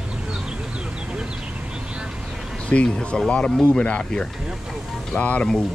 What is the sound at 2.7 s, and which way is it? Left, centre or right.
Speech, left.